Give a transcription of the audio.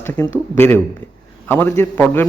কিন্তু বেড়ে উঠবে। আমাদের যে প্রবলেম।